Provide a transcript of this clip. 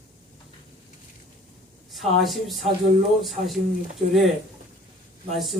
44절로 46절에 말씀.